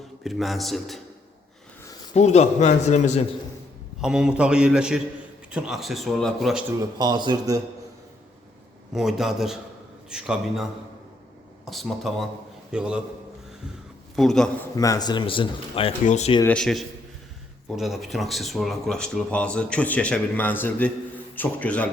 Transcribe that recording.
Bir mənzildir. Burada mənzilimizin hamam otağı yerləşir. Bütün aksesuarlar quraşdırılıb, hazırdır. Moydadır, duş kabina, asma tavan yığılıb. Burada mənzilimizin ayaq yolusu yerləşir. Burada da bütün aksesuarlar quraşdırılıb hazır. Köç yaşa bir mənzildir. Çox gözəl.